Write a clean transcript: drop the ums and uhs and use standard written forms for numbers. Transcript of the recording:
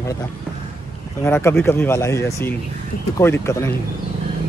पड़ता। तो मेरा कभी कभी वाला ही है सीन, कोई दिक्कत नहीं है।